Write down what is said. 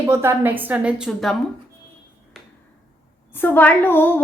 పోతారు నెక్స్ట్ అనేది చూద్దాము. సో వాళ్ళు